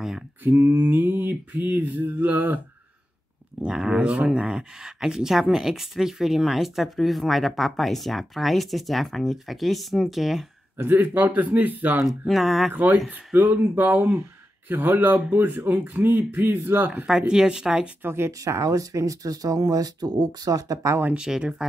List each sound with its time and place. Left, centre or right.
0.4 s mantra: right
3.6 s speech: centre
10.8 s mantra: right
12.1 s speech: centre
13.1 s mantra: right
17.3 s speech: centre
18.0 s speech: right
18.4 s speech: right
21.1 s speech: centre